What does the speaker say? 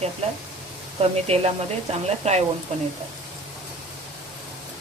आपल्या कमी तेलामध्ये चांगल्या फ्राय होऊन पण येतात.